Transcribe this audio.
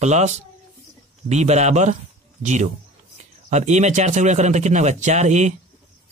Plus B बराबर 0। अब ए में 4 से गुणा करें तो कितना होगा 4a।